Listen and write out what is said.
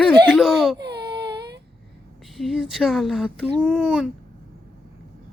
দিল। কি জ্বালাতুন।